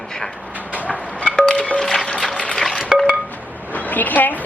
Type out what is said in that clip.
ค่ะ พริกแห้ง